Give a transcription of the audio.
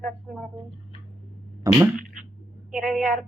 అమ్మా? 26.